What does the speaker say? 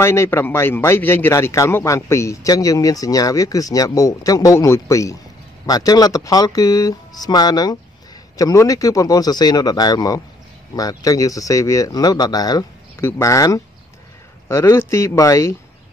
3នៃ8 8ចេញពីរ៉ាឌីកាល់មកបាន2អញ្ចឹងយើងមានសញ្ញាវាគឺសញ្ញាបូកអញ្ចឹងបូកមួយ2បាទអញ្ចឹងលទ្ធផលគឺស្មើនឹងចំនួននេះគឺបងប្អូនសរសេរនៅដដែលមកបាទអញ្ចឹងយើងសរសេរវានៅដដែលគឺបានឫសទី3។